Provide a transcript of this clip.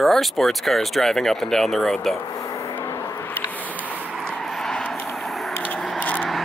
There are sports cars driving up and down the road though.